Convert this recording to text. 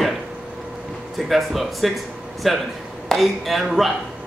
Take that slow. 6, 7, 8, and right.